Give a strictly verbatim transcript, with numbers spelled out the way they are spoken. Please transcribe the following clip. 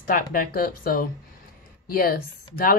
Stocked back up. So yes, Dollar.